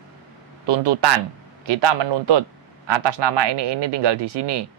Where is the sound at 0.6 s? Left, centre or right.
Right.